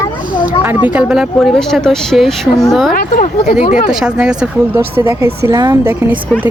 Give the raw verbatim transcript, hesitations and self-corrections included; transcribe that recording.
আর বিকালবেলার পরিবেশটা তো সেই সুন্দর। এদিক দিয়ে তো সাজনা গাছে ফুল ধরছে দেখাইছিলাম। দেখেন স্কুল থেকে।